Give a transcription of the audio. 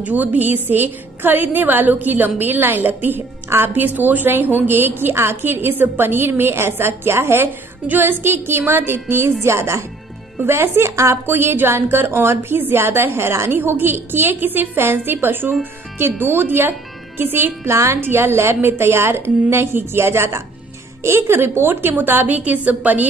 बावजूद भी इसे खरीदने वालों की लंबी लाइन लगती है। आप भी सोच रहे होंगे कि आखिर इस पनीर में ऐसा क्या है जो इसकी कीमत इतनी ज्यादा है। वैसे आपको ये जानकर और भी ज्यादा हैरानी होगी कि ये किसी फैंसी पशु के दूध या किसी प्लांट या लैब में तैयार नहीं किया जाता। एक रिपोर्ट के मुताबिक इस पनीर